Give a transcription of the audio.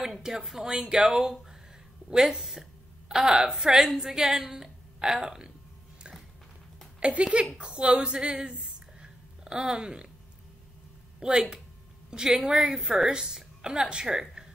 Would definitely go with friends again. I think it closes like January 1st. I'm not sure.